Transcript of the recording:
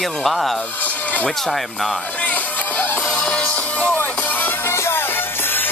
In love, which I am not.